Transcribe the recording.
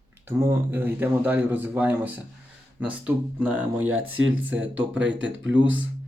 Тому йдемо далі, розвиваємося. Наступна моя ціль — це Top Rated Plus.